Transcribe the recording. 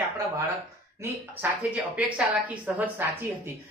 આપણા બાળકની સાથે જે અપેક્ષા રાખી સહજ સાચી હતી.